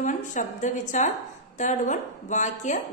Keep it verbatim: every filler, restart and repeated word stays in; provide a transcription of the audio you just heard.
One Shabda Vichar, third one Vakya.